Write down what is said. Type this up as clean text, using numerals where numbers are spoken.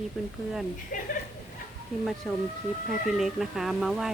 เพื่อนๆ ที่มาชมคลิปให้พี่เล็กนะคะ มาไหว้